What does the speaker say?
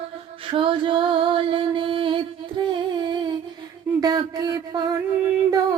সজল নেত্রে ডাকে পাণ্ড।